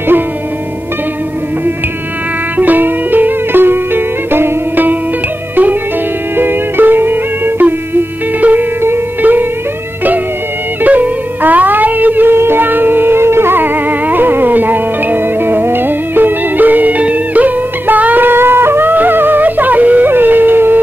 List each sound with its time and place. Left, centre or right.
2.5 s music: right
6.3 s music: right
10.8 s music: right
20.1 s music: right